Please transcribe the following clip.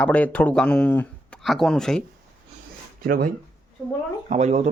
આપણે થોડુંક આનું હાંકવાનું છે. ચિરાગભાઈ. શું બોલો ને? આ બાજુ આવતો.